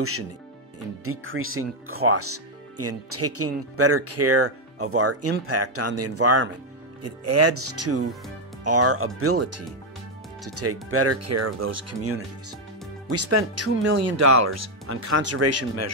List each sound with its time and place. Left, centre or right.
1.0 s speech: right
13.1 s speech: right
13.9 s speech: right